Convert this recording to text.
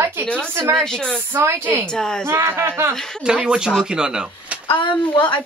Like it keeps the marriage exciting. It does, it does. Tell me what you're working on now. Well, I